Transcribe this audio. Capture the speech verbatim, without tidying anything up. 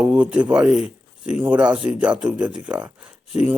হতে পারে সিংহ রাশির জাতক জাতিকা। সিংহ।